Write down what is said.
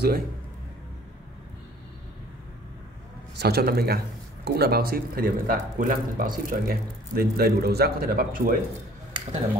Rưỡi, 650 ngàn, cũng là bao ship. Thời điểm hiện tại cuối năm thì bao ship cho anh em đầy đủ đầu rác, có thể là bắp chuối, có thể là.